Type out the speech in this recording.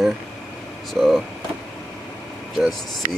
So just see.